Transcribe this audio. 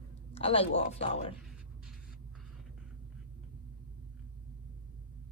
I like Wallflower.